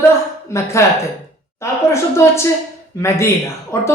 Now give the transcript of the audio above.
মাকাতিব। তারপরে শব্দ হচ্ছে মদিনা, অর্থ।